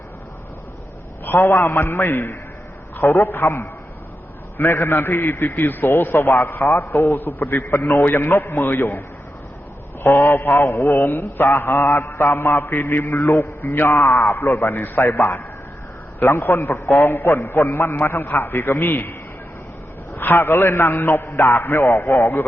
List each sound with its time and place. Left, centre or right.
1.2 s a man's voice: left
20.1 s a man's voice: left